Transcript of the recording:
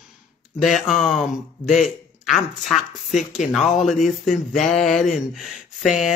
That I'm toxic and all of this and that and saying